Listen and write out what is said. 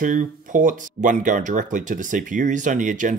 2 ports, one going directly to the CPU. Is only a Gen